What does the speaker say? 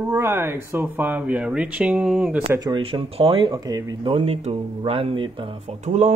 Right, so far we are reaching the saturation point. Okay, we don't need to run it for too long.